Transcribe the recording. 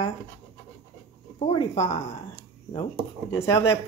45. Nope. Just have that.